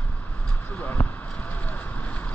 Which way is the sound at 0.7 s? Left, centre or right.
Left.